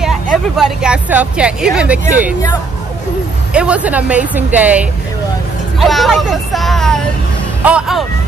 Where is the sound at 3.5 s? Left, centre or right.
Centre.